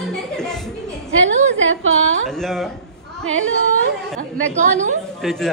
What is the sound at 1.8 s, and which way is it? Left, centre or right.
Speech, right.